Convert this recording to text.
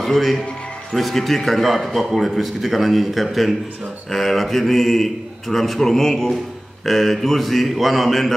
Mazuri, tulisikitika ingawa tulikuwa kule, tulisikitika na nyinyi captain, lakini tunamshukuru Mungu, juzi wana wameenda.